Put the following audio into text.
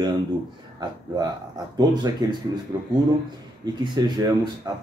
A todos aqueles que nos procuram e que sejamos a